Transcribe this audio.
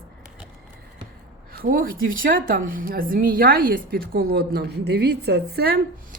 Ох, дівчата, змія є підколодна. Дивіться, це.